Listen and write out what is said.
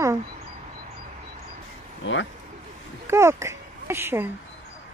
What? Cook.